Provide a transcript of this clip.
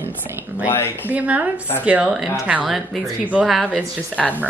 Insane. Like, the amount of skill and talent these people have is just admirable.